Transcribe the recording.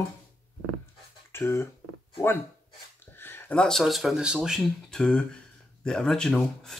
2, 1. And that's us found the solution to the original.